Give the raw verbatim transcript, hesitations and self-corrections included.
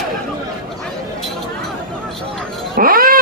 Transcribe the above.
ఆ!